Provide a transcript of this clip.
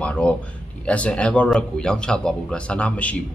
မှာတော့ဒီ Aston Alvarez ကိုရောင်းချသွားဖို့အတွက်ဆန္ဒမရှိဘူး။